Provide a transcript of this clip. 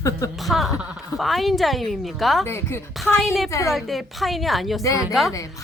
Finezyme입니까? 네, 그 파인애플 할 때 pine이 아니었습니까? 네.